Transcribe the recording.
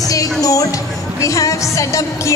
Take note, we have set up.